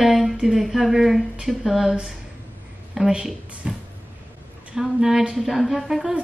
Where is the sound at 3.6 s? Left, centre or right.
Right.